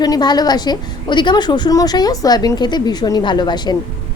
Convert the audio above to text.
ভালোবাসে। ওদিকে আমার শ্বশুরমশাইও সয়াবিন খেতে ভীষণই ভালোবাসেন।